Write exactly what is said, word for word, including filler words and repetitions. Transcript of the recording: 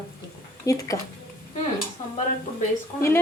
ಇದಕ್ಕ? ಹ್ಞೂ, ಸಾಂಬಾರು ಹಾಕ್ಬಿಟ್ಟು ಬೇಯಿಸ್ಕೊಂಡು. ಇಲ್ಲ.